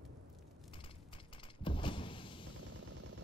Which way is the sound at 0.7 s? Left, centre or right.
Centre.